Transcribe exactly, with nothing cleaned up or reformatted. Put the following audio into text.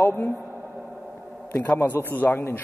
Den kann man sozusagen den